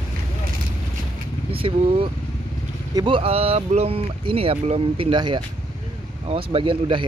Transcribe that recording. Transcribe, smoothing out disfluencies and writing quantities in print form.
Ini sih Bu. Ibu belum ini ya, belum pindah ya? Oh, sebagian udah ya.